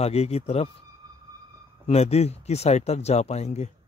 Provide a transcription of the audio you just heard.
आगे की तरफ नदी की साइड तक जा पाएंगे।